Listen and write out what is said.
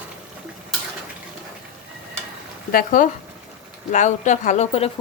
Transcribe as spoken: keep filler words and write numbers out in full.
দেখো লাউটা ভালো করে।